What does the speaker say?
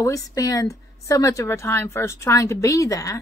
We spend so much of our time first trying to be that.